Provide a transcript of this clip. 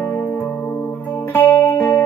(no speech)